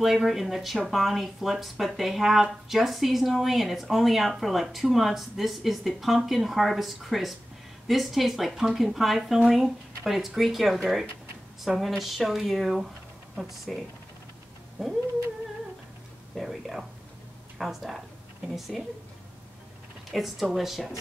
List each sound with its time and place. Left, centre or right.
0.0 s speech: centre
16.3 s speech: centre
20.1 s speech: centre